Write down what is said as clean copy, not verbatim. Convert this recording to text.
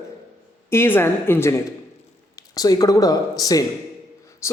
Is an engineer. So ఇక్కడ కూడా same. So